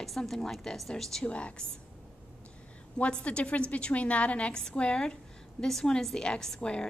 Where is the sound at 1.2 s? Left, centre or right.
Left.